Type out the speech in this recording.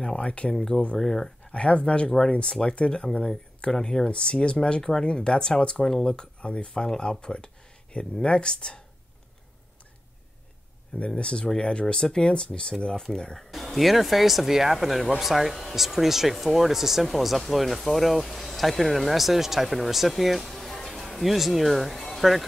Now I can go over here. I have Magic Writing selected. I'm going to go down here and see as Magic Writing. That's how it's going to look on the final output. Hit next. And then this is where you add your recipients and you send it off from there. The interface of the app and the website is pretty straightforward. It's as simple as uploading a photo, typing in a message, typing a recipient, using your credit card.